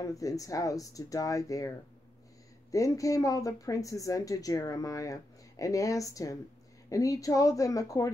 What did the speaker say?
Jonathan's house to die there. Then came all the princes unto Jeremiah, and asked him. And he told them according